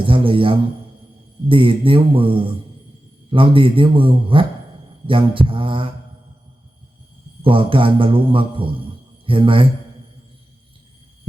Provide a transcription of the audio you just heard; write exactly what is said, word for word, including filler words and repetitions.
ท่านเลยย้ำ ดีดนิ้วมือ เราดีดนิ้วมือแวบยังช้า กว่าการบรรลุมรรคผล เห็นไหม?